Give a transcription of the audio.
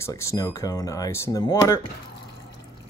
Like snow cone, ice, and then water.